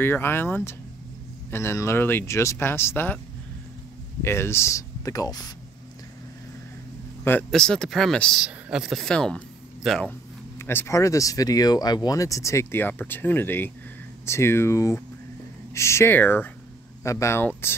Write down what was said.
Island, and then literally just past that is the Gulf. But that's not the premise of the film, though. As part of this video, I wanted to take the opportunity to share about